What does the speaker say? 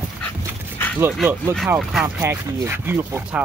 Look, look, look how compact he is. Beautiful top.